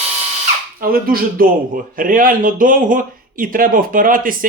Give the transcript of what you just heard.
Але дуже довго, реально довго, і треба впиратися.